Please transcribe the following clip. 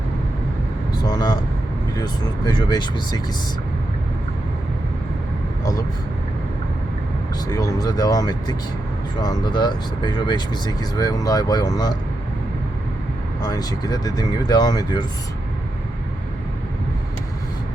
Sonra biliyorsunuz Peugeot 5008 alıp işte yolumuza devam ettik. Şu anda da işte Peugeot 5008 ve Hyundai Bayon'la aynı şekilde dediğim gibi devam ediyoruz.